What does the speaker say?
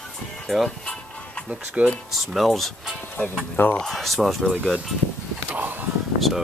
Yep. Looks good. Smells heavenly. Oh, smells really good. So.